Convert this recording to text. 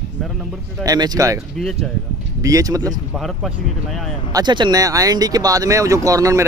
मेरा number plate MH का आएगा। BH आएगा। BH मतलब? भारत पासिंग एक नया आया ना। अच्छा, नया IND के बाद में जो कॉर्नर में।